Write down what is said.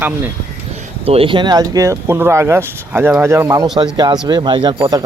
সামনে। তো এখানে আজকে 15 আগস্ট হাজার হাজার মানুষ আজকে আসবে ভাইজান পতাকা।